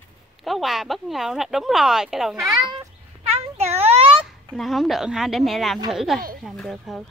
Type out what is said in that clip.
Có quà bất ngờ đó. Đúng rồi, cái đầu nhỏ. Không được. Là không được hả? Để mẹ làm thử coi. Làm được không?